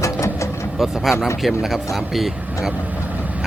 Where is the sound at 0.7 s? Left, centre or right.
Centre.